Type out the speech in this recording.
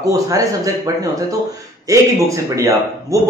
आपको सारे सब्जेक्ट पढ़ने होते हैं तो एक ही बुक से पढ़िए आप, वो।